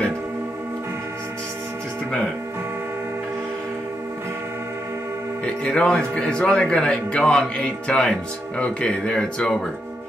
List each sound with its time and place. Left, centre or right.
5.4 s speech: centre